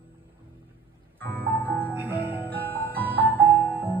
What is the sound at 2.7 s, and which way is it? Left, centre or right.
Music, centre.